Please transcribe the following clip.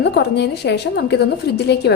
ഒന്ന് കുറഞ്ഞതിന് ശേഷം നമുക്കിതൊന്ന് ഫ്രിഡ്ജിലേക്ക്